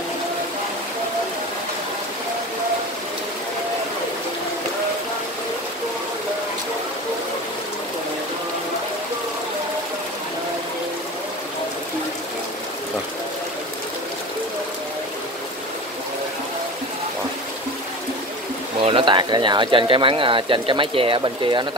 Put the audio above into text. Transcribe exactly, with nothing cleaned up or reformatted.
Mưa nó tạt cả nhà, ở trên cái máng, trên cái mái che ở bên kia nó.